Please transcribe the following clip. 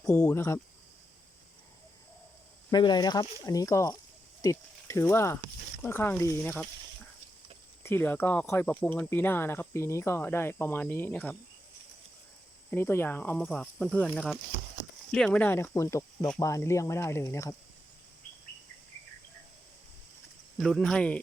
พูนะครับ ไม่เป็นไรนะครับ อันนี้ก็ติดถือว่าค่อนข้างดีนะครับ ที่เหลือก็ค่อยปรับปรุงกันปีหน้านะครับ ปีนี้ก็ได้ประมาณนี้นะครับ อันนี้ตัวอย่างเอามาฝากเพื่อนๆนะครับ เลี่ยงไม่ได้นะครับฝนตกดอกบานเลี่ยงไม่ได้เลยนะครับ ลุ้นให้